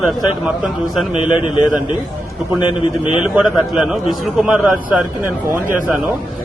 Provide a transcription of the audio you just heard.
Website మొత్తం చూశాను, mail ID లేదండి. ఇప్పుడు నేను ఇది మెయిల్ కూడా పెట్టలేను. విష్ణుకుమార్ రాజు సార్కి నేను ఫోన్ చేశాను.